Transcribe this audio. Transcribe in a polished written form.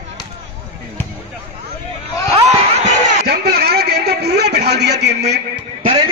Jump लगाकर गेंद को पूरा बिठा दिया गेम में। बरेली।